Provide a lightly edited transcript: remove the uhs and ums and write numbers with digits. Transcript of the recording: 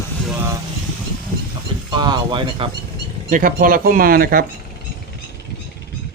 ตัว ทำเป็นฝ้าไว้นะครับ นี่ครับพอเราเข้ามานะครับ